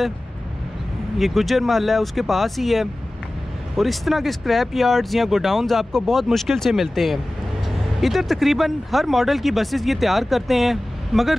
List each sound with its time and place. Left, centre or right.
1.1 s speech: centre